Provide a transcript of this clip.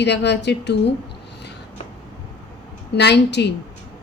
দেখা যাচ্ছে 2, 19।